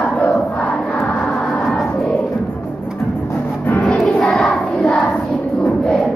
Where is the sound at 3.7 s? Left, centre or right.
Centre.